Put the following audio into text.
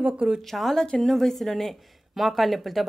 ఒక్కరు చాలా చిన్న వయసులోనే మోకాళ్ళ నొప్పులతో.